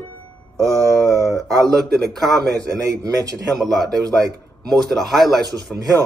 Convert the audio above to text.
I looked in the comments and they mentioned him a lot. They was like, most of the highlights was from him.